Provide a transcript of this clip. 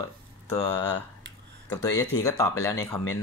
ตัวกับตัว ESP ก็ตอบไปแล้วในคอมเมนต์